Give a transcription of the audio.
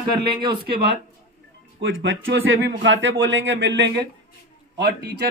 कर लेंगे, उसके बाद कुछ बच्चों से भी मुखातिब बोलेंगे, मिल लेंगे और टीचर।